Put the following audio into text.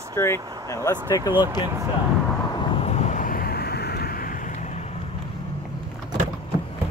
And let's take a look inside.